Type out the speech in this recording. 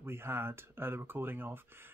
We had the recording of.